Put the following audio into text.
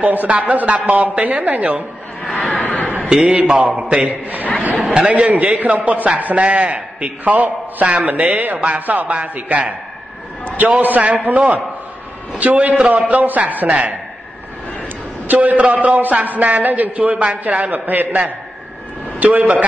ពងស្ដាប់ហ្នឹង ស្ដាប់បងទេណាញោម អីបងទេ អាហ្នឹងយើងនិយាយក្នុងពុទ្ធសាសនា ភិក្ខុ សាមណេរ ឧបាសក ឧបាសិកា ចូលសាងភ្នោះជួយទ្រទ្រង់សាសនា ជួយទ្រទ្រង់សាសនាហ្នឹង យើងជួយបានច្រើនប្រភេទណាស់ ជួយប